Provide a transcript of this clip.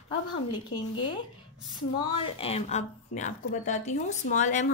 अब हम लिखेंगे स्मॉल एम। अब मैं आपको बताती हूँ स्मॉल एम।